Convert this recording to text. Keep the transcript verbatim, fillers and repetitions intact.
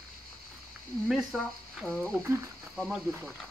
Mais ça euh, occupe pas mal de choses.